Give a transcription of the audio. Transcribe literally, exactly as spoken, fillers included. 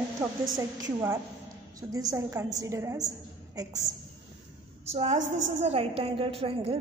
Length of this side Q R. So this I will consider as x. So as this is a right angle triangle,